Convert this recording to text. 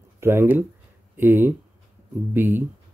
Triangle A B.